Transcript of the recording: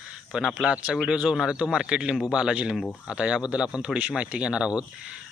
पण आपला आजचा व्हिडिओ जो होणार आहे तो मार्केट लिंबू, बालाजी लिंबू. आता याबद्दल आपण थोडीशी माहिती घेणार आहोत.